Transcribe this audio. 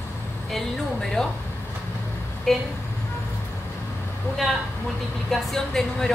El número en una multiplicación de números.